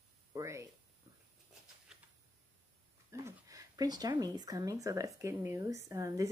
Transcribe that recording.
Right. Oh, Prince Charming is coming, so that's good news. This